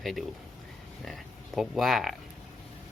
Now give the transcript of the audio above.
ให้ดู นะพบว่า